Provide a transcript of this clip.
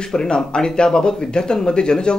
दुष्परिणाम आणि त्याबाबत विद्यार्थ्यांमध्ये जनजागृती.